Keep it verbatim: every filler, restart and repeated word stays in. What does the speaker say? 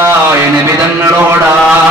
നബി തങ്ങളോടാ.